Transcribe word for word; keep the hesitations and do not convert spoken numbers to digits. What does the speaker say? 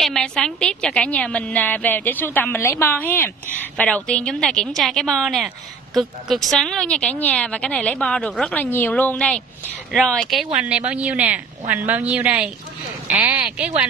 Em mai xoắn tiếp cho cả nhà mình về để sưu tầm mình lấy bo ha. Và đầu tiên chúng ta kiểm tra cái bo nè, cực cực xoắn luôn nha cả nhà. Và cái này lấy bo được rất là nhiều luôn đây. Rồi cái hoành này bao nhiêu nè, hoành bao nhiêu đây? À cái hoành.